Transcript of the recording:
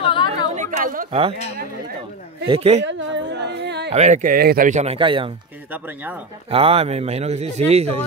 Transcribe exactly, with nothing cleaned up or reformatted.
¿Ah? ¿Es qué? A ver, es que esta bicha no se calla. Que se está preñada. Ah, me imagino que sí, sí, sí.